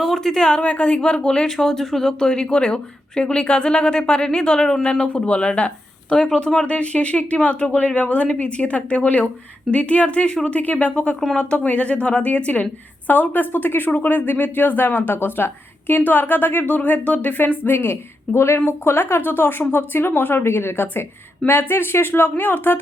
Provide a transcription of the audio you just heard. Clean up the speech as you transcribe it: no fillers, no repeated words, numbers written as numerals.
পরবর্তীতে আরও একাধিকবার গোলের সহজ সুযোগ তৈরি করেও সেগুলি কাজে লাগাতে পারেনি দলের অন্যান্য ফুটবলাররা। তবে প্রথমার্ধের শেষে একটি মাত্র গোলের ব্যবধানে পিছিয়ে থাকতে হলেও দ্বিতীয়ার্ধের শুরু থেকে ব্যাপক আক্রমণাত্মক মেজাজে ধরা দিয়েছিলেন সাউল ক্রেসপো থেকে শুরু করে দিমিত্রিয়স ডায়ামান্তাকোসরা। কিন্তু আরকাদাগের দুর্ভেদ্য ডিফেন্স ভেঙে গোলের মুখ খোলা কার্যত অসম্ভব ছিল মশাল ব্রিগেডের কাছে। ম্যাচের শেষ লগ্নে অর্থাৎ